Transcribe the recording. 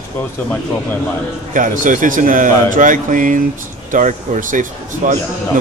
Exposed to a microbial environment. Got it. So if it's in a dry, clean, dark, or safe spot, no.